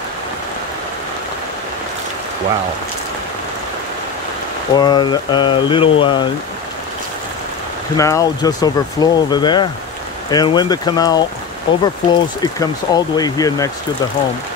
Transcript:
Wow. Or a little canal just overflow over there. And when the canal overflows, it comes all the way here next to the home.